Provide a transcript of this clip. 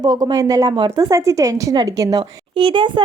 പോകുമോ എന്നെല്ലാം ഓർത്ത് സച്ചി ടെൻഷൻ അടിക്കുന്നു. ഇതേ.